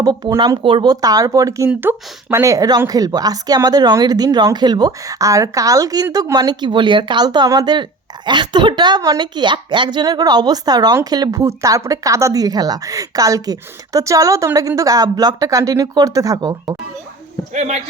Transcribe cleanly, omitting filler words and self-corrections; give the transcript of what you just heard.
প্রণাম করব, তারপর কিন্তু মানে রং খেলবো। আজকে আমাদের রঙের দিন, রং খেলবো। আর কাল কিন্তু মানে কি বলি, আর কাল তো আমাদের এতটা মানে কি একজনের করে অবস্থা, রং খেলে ভূত, তারপরে কাদা দিয়ে খেলা কালকে। তো চলো তোমরা কিন্তু ব্লগটা কন্টিনিউ করতে থাকো।